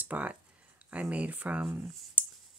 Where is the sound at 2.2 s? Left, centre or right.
Right.